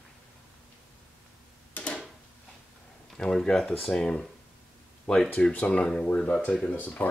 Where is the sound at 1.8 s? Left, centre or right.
Centre.